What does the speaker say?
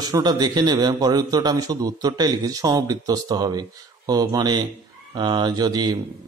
প্রশ্নটা দেখে নেবে, পরের উত্তরটা আমি শুধু উত্তরটাই লিখেছি, সমবৃত্তস্থ হবে। ও মানে যদি